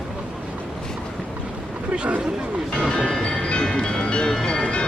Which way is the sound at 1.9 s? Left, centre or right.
Right.